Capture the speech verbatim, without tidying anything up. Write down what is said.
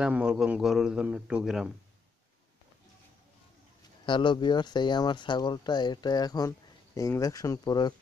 এবং গরুর জন্য টু গ্রাম। হ্যালো ভিউয়ার্স, এই আমার ছাগলটা, এটা এখন ইনজেকশন প্রয়োগ।